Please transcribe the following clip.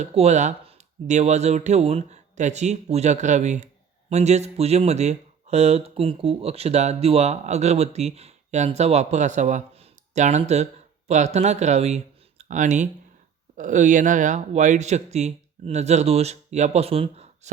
कोहळा देवाजवळ ठेवून त्याची पूजा करावी. म्हणजेच पूजेमध्ये हळद, कुंकू, अक्षदा, दिवा, अगरबत्ती यांचा वापर असावा. त्यानंतर प्रार्थना करावी आणि येणाऱ्या वाईट शक्ती, नजरदोष यापासून.